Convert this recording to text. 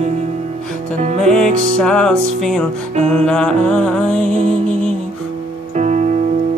That makes us feel alive.